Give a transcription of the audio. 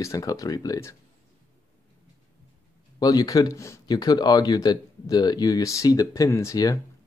Eastern cutlery blades. Well, you could argue that you see the pins here.